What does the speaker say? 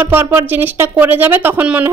পরপর জিনিসটা করে যাবে তখন মনে